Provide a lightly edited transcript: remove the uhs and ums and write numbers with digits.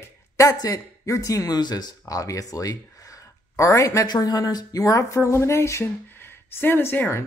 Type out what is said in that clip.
That's it. Your team loses, obviously. Alright, Metroid Hunters, you are up for elimination. Samus Aran.